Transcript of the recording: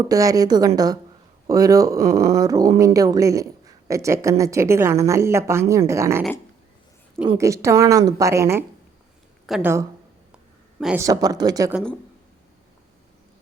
കൂട്ടുകാർ, ഇത് കണ്ടോ, ഒരു റൂമിന്റെ ഉള്ളിൽ വെച്ചേക്കുന്ന ചെടികളാണ്. നല്ല ഭംഗിയുണ്ട് കാണാൻ. നിങ്ങൾക്ക് ഇഷ്ടമാണോ എന്ന് പറയണേ. കണ്ടോ, മേശപ്പുറത്ത് വെച്ചേക്കുന്നു.